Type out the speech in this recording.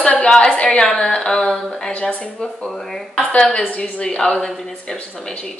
What's up, y'all? It's Ariana. As y'all seen before, my stuff is usually always linked in the description, so make sure you